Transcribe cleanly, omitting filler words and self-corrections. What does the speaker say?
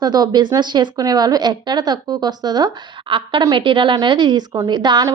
Business చేసుకునే వాళ్ళు ఎక్కడ తక్కువకి వస్తుందో అక్కడ మెటీరియల్ అనేది తీసుకోండి. దాని.